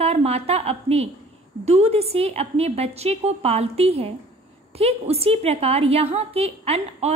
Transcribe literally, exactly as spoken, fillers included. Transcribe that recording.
माता अपने दूध से अपने बच्चे को पालती है, ठीक उसी प्रकार यहाँ के अन्न और।